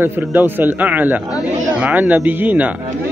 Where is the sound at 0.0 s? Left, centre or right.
Right.